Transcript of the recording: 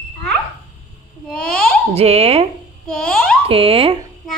J K.